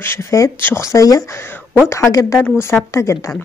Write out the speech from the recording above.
أرشيفات شخصية واضحة جدا وثابتة جدا.